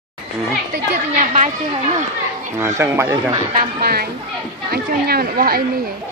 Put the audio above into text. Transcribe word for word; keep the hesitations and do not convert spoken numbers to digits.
តិចទៀតទៅញ៉ាំបាយទេហើយនោះ អញ្ចឹងបាច់អីចឹង ដាំបាយអញចង់ញ៉ាំរបស់អីនេះ។